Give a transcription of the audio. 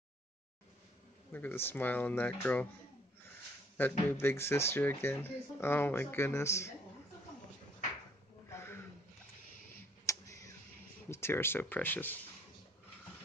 Look at the smile on that girl. That new big sister again. Oh my goodness. You two are so precious.